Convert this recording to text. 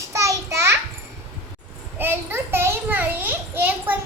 ಇಷ್ಟ ಆಯ್ತಾ? ಎಲ್ಲರೂ ಟ್ರೈ ಮಾಡಿ. ಹೇಗೆ.